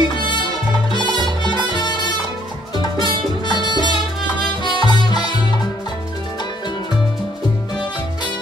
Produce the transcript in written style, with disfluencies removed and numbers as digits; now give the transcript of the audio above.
(no speech)